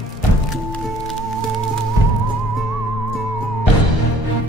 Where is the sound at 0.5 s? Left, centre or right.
Centre.